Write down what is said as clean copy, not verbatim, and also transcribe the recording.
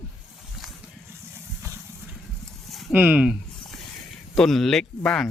ต้นเล็กบ้าง